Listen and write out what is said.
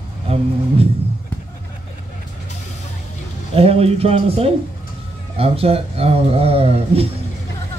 The hell are you trying to say? I'm trying.